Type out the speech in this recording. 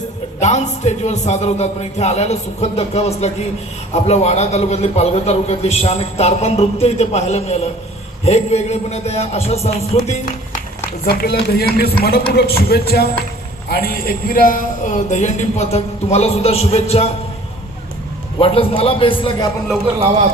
Dance स्टेजवर सादर होतात, पण इथे आल्याला सुखद धक्का बसला की आपल्या वाडा तालुक्यातली, पालघर तालुक्यातली शान एक तारपण नृत्य इथे पाहायला मिळालं. हे एक वेगळेपण आहे. त्या अशा संस्कृती जपलेल्या दहीहंडीस मनपूर्वक शुभेच्छा आणि एकविरा दहीहंडी पथक, तुम्हाला सुद्धा शुभेच्छा. वाटलंच मला बेसला घ्या, पण लवकर लावा.